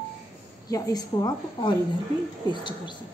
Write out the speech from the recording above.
या इसको आप और इधर भी पेस्ट कर सकते।